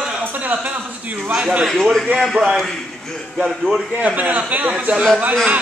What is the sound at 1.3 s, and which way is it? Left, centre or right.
Speech, centre.